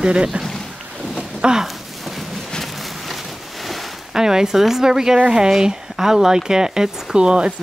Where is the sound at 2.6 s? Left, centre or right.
Centre.